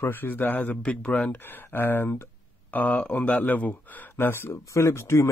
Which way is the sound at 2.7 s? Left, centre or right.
Left.